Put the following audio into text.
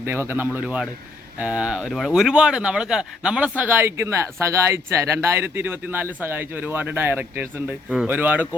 അദ്ദേഹമൊക്കെ നമ്മൾ ഒരുപാട് ഒരുപാട് ഒരുപാട് നമ്മളെ സഹായിച്ച 2024 സഹായിച്ച ഒരുപാട് ഡയറക്ടേഴ്സ് ഉണ്ട്, ഒരുപാട്.